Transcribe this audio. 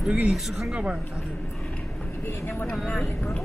여긴 익숙한가 봐요, 다들. ยังมาทำงานเลย